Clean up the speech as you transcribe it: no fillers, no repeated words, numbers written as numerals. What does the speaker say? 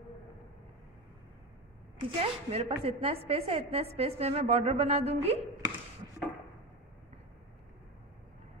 ठीक है, मेरे पास इतना स्पेस है, इतना स्पेस में मैं बॉर्डर बना दूंगी।